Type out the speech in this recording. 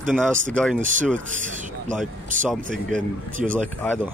Then I asked the guy in the suit, like, something, and he was like, I don't